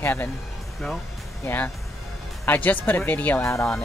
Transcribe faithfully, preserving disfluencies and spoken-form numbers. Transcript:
Kevin. No? Yeah. I just put a video out on it.